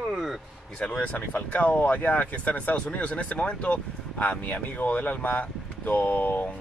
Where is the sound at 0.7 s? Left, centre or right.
Left.